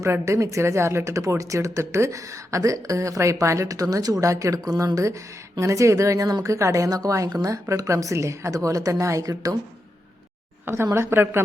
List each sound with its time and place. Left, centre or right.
0.0 s a woman's voice: right
10.9 s a woman's voice: right